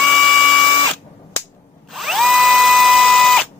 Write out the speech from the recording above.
(no speech)